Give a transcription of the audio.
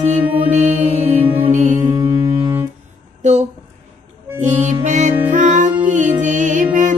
মনে মনে। তো এ ব্যথা কি যে।